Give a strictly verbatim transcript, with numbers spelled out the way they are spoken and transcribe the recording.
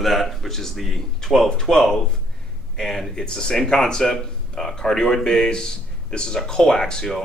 That, which is the twelve twelve, and it's the same concept, uh, cardioid base. This is a coaxial.